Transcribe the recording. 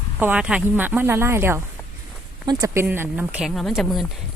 เพราะว่าถ้าหิมะมันละลายแล้ว มันจะเป็นอันน้ำแข็งแล้วมันจะมื่น